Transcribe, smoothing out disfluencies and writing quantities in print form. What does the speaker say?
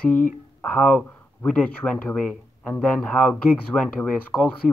See how Vidic went away, and then how Giggs went away, Scholesy